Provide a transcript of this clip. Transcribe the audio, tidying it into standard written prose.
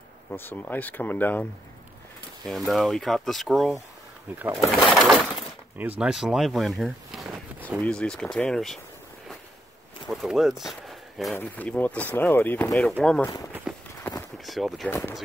With some ice coming down, and we caught the squirrel. We caught one of the squirrels. He's nice and lively in here. So we use these containers with the lids, and even with the snow, it even made it warmer. You can see all the droppings.